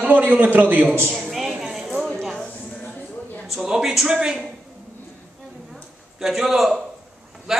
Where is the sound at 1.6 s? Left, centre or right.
Centre.